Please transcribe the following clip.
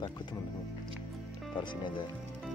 Takut teman-teman. Taruh sini aja.